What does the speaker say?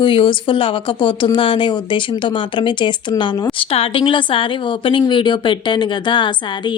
Useful అవ్వకపోతుందా అనే ఉద్దేశంతో మాత్రమే చేస్తున్నాను. స్టార్టింగ్ లో శారీ ఓపెనింగ్ వీడియో పెట్టాను కదా, ఆ శారీ.